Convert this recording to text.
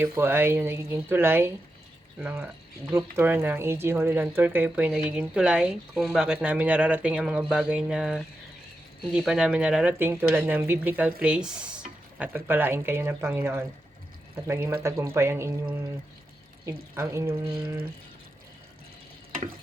Kayo po ay yung nagiging tulay, mga group tour ng AG Holy Land Tour, kayo po ay nagiging tulay kung bakit namin nararating ang mga bagay na hindi pa namin nararating tulad ng biblical place, at pagpalain kayo ng Panginoon at maging matagumpay ang inyong.